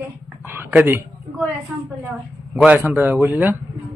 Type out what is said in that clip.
कधी? गोळ्या संपल्यावर. गोळ्या संपल्या बोललं.